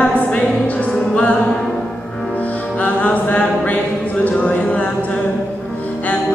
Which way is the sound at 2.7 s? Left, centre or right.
Left.